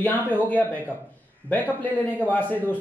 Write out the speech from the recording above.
यहाँ पे हो गया बैकअप। बैकअप ले लेने के बाद से दोस्तों।